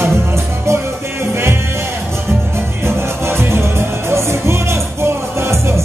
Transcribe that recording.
Mas tá bom, eu tenho fé, a vida vai melhorar. Segura as pontas, seu.